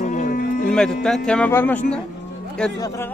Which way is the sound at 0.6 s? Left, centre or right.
Centre.